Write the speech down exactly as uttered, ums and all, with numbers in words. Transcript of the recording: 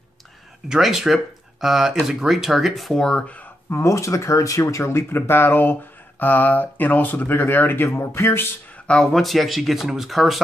Dragstrip uh, is a great target for most of the cards here, which are Leap into Battle, uh, and also the bigger they are to give more Pierce. Uh, once he actually gets into his car